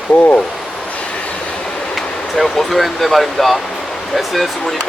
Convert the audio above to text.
고. 제가 고소했는데 말입니다. SNS 보니까.